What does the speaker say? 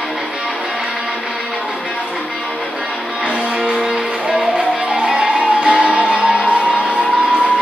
(no speech)